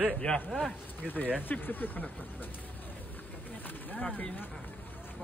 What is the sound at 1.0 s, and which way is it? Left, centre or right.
Speech, left.